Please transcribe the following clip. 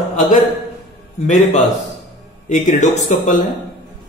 अगर मेरे पास एक रिडॉक्स कपल है।